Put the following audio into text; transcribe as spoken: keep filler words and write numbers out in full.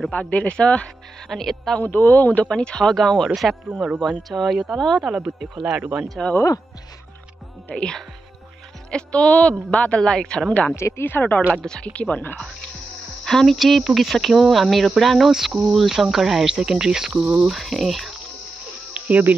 पाक्दै रहेछ। अनि यता उँधो उँधो पनि छ गाउँहरू, स्याप्रुङहरू भन्छ, यो तल तल भुत्ते खोलाहरू भन्छ हो। अन्त यस्तो बादल लागेको छ र पनि घाम चाहिँ यति साह्रो डरलाग्दो छ कि के भन्नु। हामी चाहिँ पुगिसक्यौँ मेरो पुरानो school, Shankar higher secondary school. ए यो।